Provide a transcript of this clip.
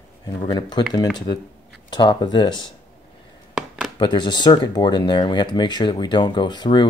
And we're going to put them into the top of this. But there's a circuit board in there, and we have to make sure that we don't go through.